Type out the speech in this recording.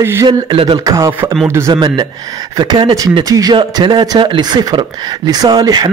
مسجل لدى الكاف منذ زمن، فكانت النتيجة 3-0 لصالح.